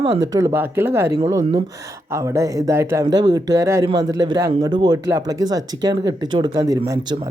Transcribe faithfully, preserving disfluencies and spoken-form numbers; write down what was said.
വന്നിട്ടുള്ളൂ. ബാക്കിയുള്ള കാര്യങ്ങളൊന്നും അവിടെ ഇതായിട്ട് അവന്റെ വീട്ടുകാരും വന്നിട്ടില്ല. ഇവർ അങ്ങോട്ട് പോയിട്ടില്ല. അപ്പോഴേക്ക് സച്ചിക്കാണ് കെട്ടിച്ചു കൊടുക്കാൻ തീരുമാനിച്ചു.